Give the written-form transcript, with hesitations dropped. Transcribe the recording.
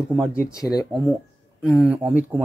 কুমারজির ছেলে অমিত কুমার।